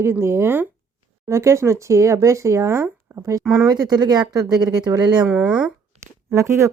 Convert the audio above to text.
జరిగింది. లొకేషన్ వచ్చి అబేసియా. మనమైతే తెలుగు యాక్టర్ దగ్గరికి అయితే వెళ్ళలేము. లక్కీగా.